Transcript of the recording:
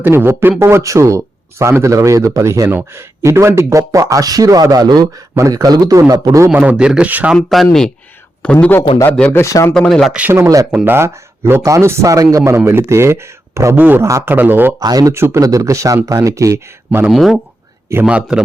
ఒప్పింపవచ్చు. సామెతలు 25:15. ఇటువంటి గొప్ప ఆశీర్వాదాలు మనకి కలుగుతూ ఉన్నప్పుడు మనం దీర్ఘశాంతాన్ని పొందుకోకుండా, దీర్ఘశాంతం అనే లక్షణం లేకుండా లోకానుసారంగా మనం వెళితే ప్రభు రాకడలో ఆయన చూపిన దీర్ఘశాంతానికి మనము ఏమాత్రం.